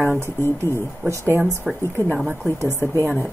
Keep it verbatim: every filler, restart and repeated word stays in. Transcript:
To E D, which stands for economically disadvantaged.